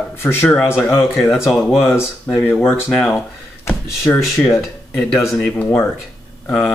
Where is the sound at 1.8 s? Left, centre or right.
Left.